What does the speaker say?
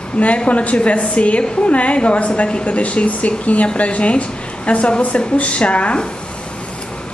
Né? Quando tiver seco, né? Igual essa daqui que eu deixei sequinha pra gente, é só você puxar.